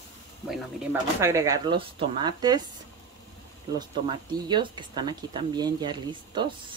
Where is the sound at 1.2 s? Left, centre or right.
Centre.